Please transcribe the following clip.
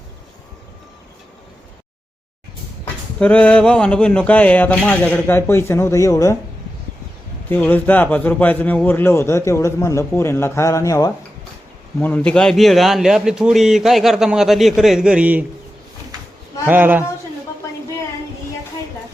तर भावानं बहिणीनो, काय आहे आता माझ्याकडे काय पैसे नव्हतं एवढं, तेवढंच 10-5 रुपयाचं मी उरलं होतं, तेवढंच म्हणलं पोरींना खायला न्यावा म्हणून ती काय भेळ आणली आपली थोडी. काय करता मग आता, लेकरं आहेत घरी खायला. मावशीनं पप्पानी भेळ आणली, या खायला.